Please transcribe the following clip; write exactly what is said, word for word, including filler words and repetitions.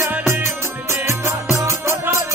(no speech)